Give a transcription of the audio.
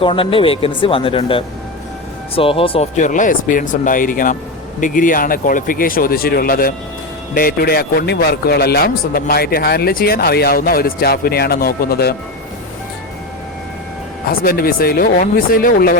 Accountant vacancy വന്നിട്ടുണ്ട്. Zoho സോഫ്റ്റ്വെയറിലെ experience ഉണ്ടായിരിക്കണം. ഡിഗ്രിയാണ് ക്വാളിഫിക്കേഷൻ ചോദിച്ചിട്ടുള്ളത്. Day to day accounting വർക്കുകളെല്ലാം സ്വന്തമായിട്ട് ഹാൻഡിൽ ചെയ്യാൻ അറിയാവുന്ന ഒരു സ്റ്റാഫിനെയാണ് നോക്കുന്നത്. ഹസ്ബൻഡ് വിസയിലോ ഓൺ വിസയിലോ ഉള്ളവർ.